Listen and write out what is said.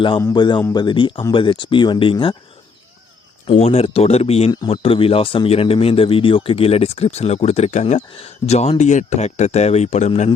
50 50 அடி 50 HP வண்டிங்க. Owner தொடர்பு எண் மற்றும் விலாசம் இரண்டுமே இந்த வீடியோக்கு கீழே டிஸ்கிரிப்ஷனில் கொடுத்துருக்காங்க. John Deere tractor தேவைப்படும்.